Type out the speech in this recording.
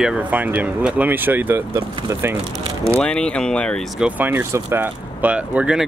You ever find him? Let me show you the thing. Lenny and Larry's. Go find yourself that. But we're gonna